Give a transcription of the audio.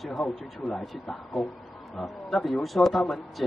之后就出来去打工啊。那比如说他们。